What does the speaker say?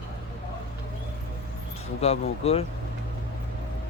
두 과목을.